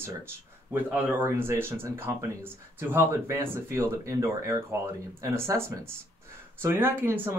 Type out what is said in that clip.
Research with other organizations and companies to help advance the field of indoor air quality and assessments. So you're not getting some